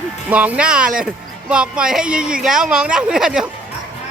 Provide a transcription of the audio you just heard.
มองหน้าเลย บอกปล่อยให้ยิงอีกแล้วมองหน้าเพื่อนเดี๋ยว